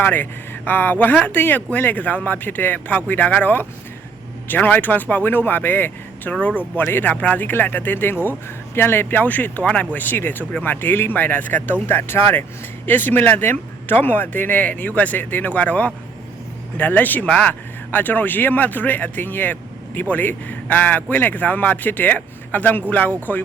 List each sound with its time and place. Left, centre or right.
0.0 s speech: left
17.2 s speech: centre
17.9 s speech: left